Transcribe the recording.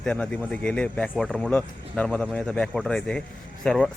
त्या नदीमध्ये गेले बॅकवॉटरमुळं. नर्मदा मैयाचं बॅकवॉटर आहे ते सर्व.